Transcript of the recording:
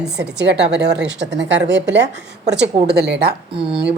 അനുസരിച്ച് കേട്ടോ, അവരവരുടെ ഇഷ്ടത്തിന്. കറിവേപ്പില കുറച്ച് കൂടുതലിടാം.